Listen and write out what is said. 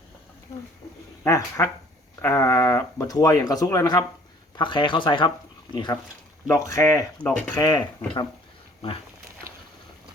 นะผัก บะทั่วอย่างกระซุกแล้วนะครับผักแคเขาใส่ครับนี่ครับ ดอกแคดอกแคนะครับ มา